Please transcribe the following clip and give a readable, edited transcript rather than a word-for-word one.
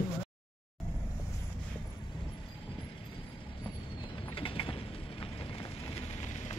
(no speech)